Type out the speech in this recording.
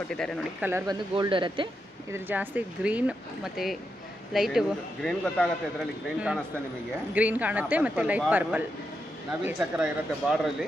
ಕೊಟ್ಟಿದ್ದಾರೆ ನೋಡಿ. ಕಲರ್ ಬಂದು ಗೋಲ್ಡ್ ಇರುತ್ತೆ. ಇದ್ರ ಜಾಸ್ತಿ ಗ್ರೀನ್ ಮತ್ತು ಲೈಟ್. ಗ್ರೀನ್ ಗೊತ್ತಾಗುತ್ತೆ ಇದರಲ್ಲಿ, ಗ್ರೀನ್ ಕಾಣಿಸುತ್ತೆ ನಿಮಗೆ. ಗ್ರೀನ್ ಕಾಣುತ್ತೆ ಮತ್ತು ಲೈಟ್ ಪರ್ಪಲ್. ನವಿಲ್ ಚಕ್ರ ಇರುತ್ತೆ ಬಾರ್ಡ್ರಲ್ಲಿ.